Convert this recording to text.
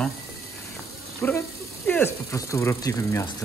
które jest po prostu urokliwym miastem.